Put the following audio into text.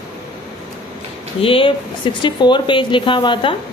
ये 64 पेज लिखा हुआ था।